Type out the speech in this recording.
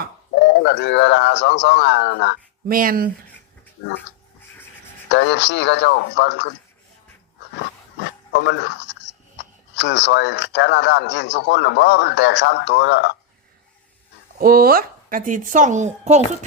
ก็ถือกัน 5225 นั่นน่ะ แม่น แต่เอฟซีเขาเจ้าปัน เพราะมันซื้อซอยแขนหน้าด้านจีนสุคนน่ะบ่ มันแตกสามตัวแล้ว โอ้ กะสิส่องโค้งสุด